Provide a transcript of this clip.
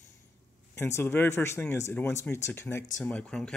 And so the very first thing is it wants me to connect to my Chromecast.